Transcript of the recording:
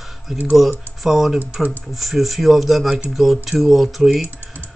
I can go, if I want to print a few of them, I can go 2 or 3.